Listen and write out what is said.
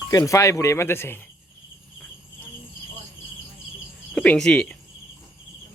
เกินไฟผู้ใดมันจะใส่ คือเป็นสิ